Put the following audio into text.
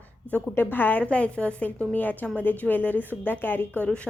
जर कुठे बाहेर जायचं असेल, तुम्ही याच्यामध्ये ज्वेलरीसुद्धा कॅरी करू शकता.